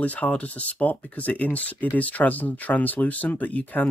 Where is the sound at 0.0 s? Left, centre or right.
Left.